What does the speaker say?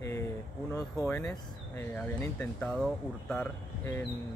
Unos jóvenes habían intentado hurtar en